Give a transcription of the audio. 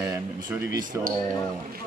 Mi sono rivisto.